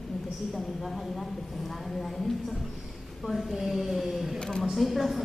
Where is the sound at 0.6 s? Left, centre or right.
Centre.